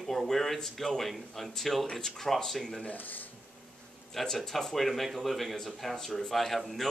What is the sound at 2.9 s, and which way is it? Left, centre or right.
Speech, left.